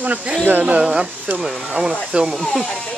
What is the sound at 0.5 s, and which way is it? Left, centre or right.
Speech, right.